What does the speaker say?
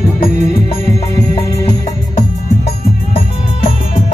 में।